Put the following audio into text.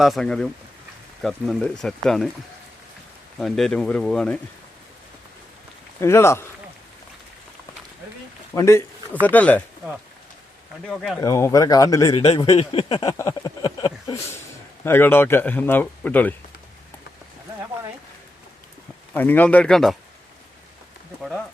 ആ സംഗതിയും കത്തുന്നുണ്ട്, സെറ്റാണ്. വണ്ടിയായിട്ട് മൂപ്പര് പോവാണ്. ചേട്ടാ, വണ്ടി സെറ്റല്ലേ? വണ്ടി ഓക്കെയാണ്. മൂപ്പരെ കാണുന്നില്ല, ഇരുടായി പോയി. ആയിക്കോട്ടെ, ഓക്കെ, എന്നാ വിട്ടോളി. നിങ്ങളെന്താ എടുക്കണ്ടോ?